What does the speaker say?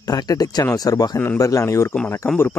Tractor Tech channel சார்பாக நண்பர்கள் அனைவருக்கும் வணக்கம். விற்பனை.